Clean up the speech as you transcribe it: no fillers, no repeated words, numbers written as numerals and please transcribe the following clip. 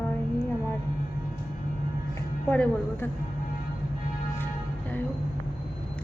হয়নি আমার, পরে বলবো, থাক। যাই হোক।